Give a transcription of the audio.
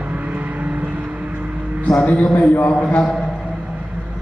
สานี้ก็ไม่ยอมนะครับ